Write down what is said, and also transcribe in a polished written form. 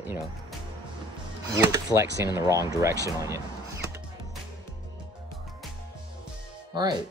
You know, wood flexing in the wrong direction on you. All right,